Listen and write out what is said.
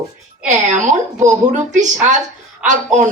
এমন বহুরূপী সাজ আর।